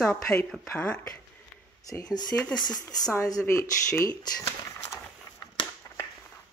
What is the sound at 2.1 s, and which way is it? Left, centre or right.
Speech, left.